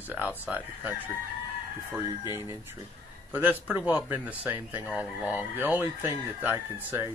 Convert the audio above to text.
Outside the country before you gain entry. But that's pretty well been the same thing all along. The only thing that I can say